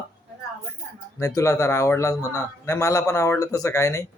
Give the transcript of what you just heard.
मला आवडला ना. नाही, तुला तर आवडलाच म्हणा. नाही, मला पण आवडलं, तसं काय नाही.